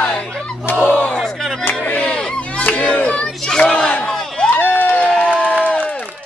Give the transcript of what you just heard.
4, 3, 2, 1.